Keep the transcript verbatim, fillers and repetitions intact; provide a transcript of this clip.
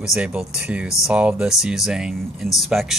Was able to solve this using inspection.